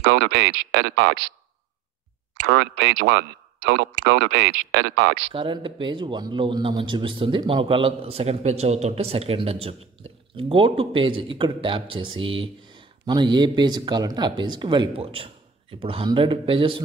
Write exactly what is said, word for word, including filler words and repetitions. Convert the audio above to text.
Go to page. Edit box. Current page one. Total. Go to page. Edit box. Current page వన్లో ఉందామని చూపిస్తుంది. మనం ఒకవేళ second page చదువుతుంటే second అని చెప్తుంది. Go to page ఇక్కడ ట్యాప్ చేసి మనం ఏ పేజ్కి కావాలంటే ఆ పేజ్కి వెళ్ళిపోవచ్చు. ఇప్పుడు హండ్రెడ్ పేజెస్.